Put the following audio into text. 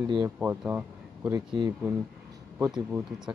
Li enpòtan kote ke pou nou pote pou tout sa.